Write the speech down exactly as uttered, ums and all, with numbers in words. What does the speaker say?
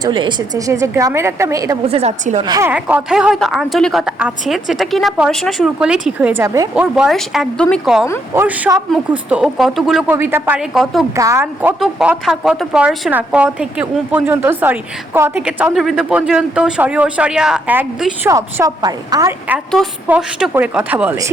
চলে এসেছে। সে যে গ্রামের একটা মেয়ে, এটা বোঝা যাচ্ছিল না। হ্যাঁ, কথায় হয়তো আঞ্চলিকতা আছে, যেটা কিনা পড়াশোনা শুরু করলেই ঠিক হয়ে যাবে। ওর বয়স একদমই কম, ওর সব মুখস্থ। ও কতগুলো কবিতা পারে, কত গান, কত কথা, কত পড়াশোনা, ক থেকে উ পর্যন্ত, সরি, ক থেকে চন্দ্রবিন্দু পর্যন্ত, সরি ও সরিয়া এক দুই সব সব পারে। আর এত স্পষ্ট করে কথা বলে।